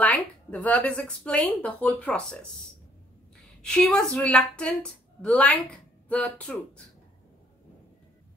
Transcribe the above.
Blank, the verb is explain the whole process. She was reluctant, blank the truth.